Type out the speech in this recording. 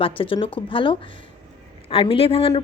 বাচ্চার জন্য খুব ভালো। আর মিলে ভাঙানোর।